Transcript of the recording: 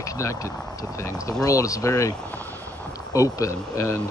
Connected to things. The world is very open, and